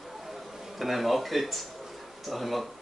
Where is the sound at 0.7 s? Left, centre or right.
Centre.